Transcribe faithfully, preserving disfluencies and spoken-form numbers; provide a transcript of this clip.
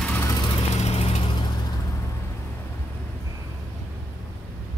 (no speech)